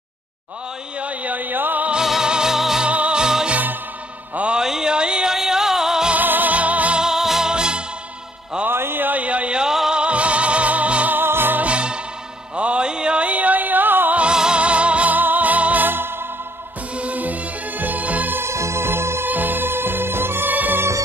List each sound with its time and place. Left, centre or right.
0.9 s a sound: right
2.0 s music: centre
2.9 s music: right
6.1 s music: right
7.0 s music: centre
8.6 s a sound: right; by 9.8 s centre
9.8 s music: centre
11.1 s music: right
11.6 s music: right
14.3 s music: centre; by 16.3 s right
16.9 s music: right
18.3 s music: right
19.2 s music: right